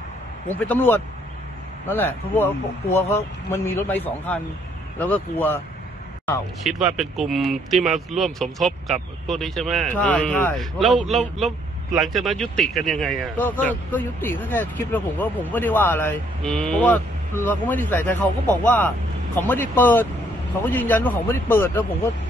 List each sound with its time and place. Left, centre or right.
0.6 s speech: centre
6.6 s speech: centre